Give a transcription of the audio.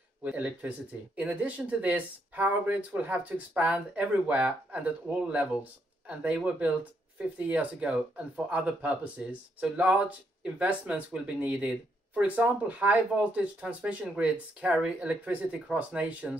with electricity. In addition to this, power grids will have to expand everywhere and at all levels, and they were built 50 years ago and for other purposes, so large investments will be needed. For example, high voltage transmission grids carry electricity across nations.